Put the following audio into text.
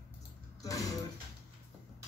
So good.